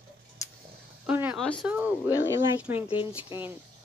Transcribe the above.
Oh, and I also really like my green screen.